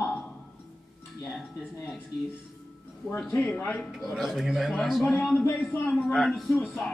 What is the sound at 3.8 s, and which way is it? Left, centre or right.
Speech, centre.